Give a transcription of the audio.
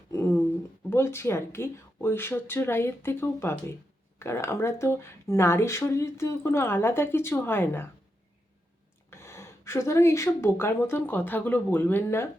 বলছি আর কি, ঐশ্বর্য রায়ের থেকেও পাবে। কারণ আমরা তো নারী শরীর তো কোনো আলাদা কিছু হয় না। সুতরাং এইসব বোকার মতন কথাগুলো বলবেন না।